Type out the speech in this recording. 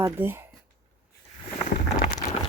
Ради.